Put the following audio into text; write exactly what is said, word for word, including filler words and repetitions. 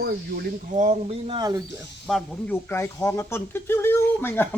ยอยู่ริมคลองไม่น่าเลยบ้านผมอยู่ไกลคลองอะต้นกระจิ้วริ้วไม่งาม